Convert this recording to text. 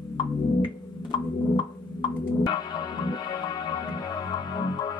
(no speech)